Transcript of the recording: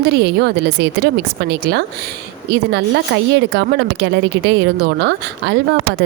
முந்திரியையும் அதில் சேர்த்துட்டு மிக்ஸ் பண்ணிக்கலாம். இது நல்லா கையெடுக்காமல் நம்ம கிளறிக்கிட்டே இருந்தோன்னா அல்வா.